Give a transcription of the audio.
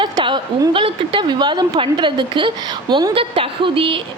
உங்களுக்கிட்ட விவாதம் பண்ணுறதுக்கு உங்கள் தகுதி.